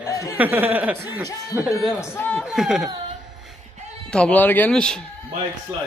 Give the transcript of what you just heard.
Süper değil mi? Tablolar gelmiş. Mike Slide.